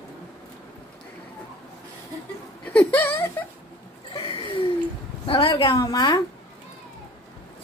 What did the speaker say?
நல்லா இருக்கா மாமா?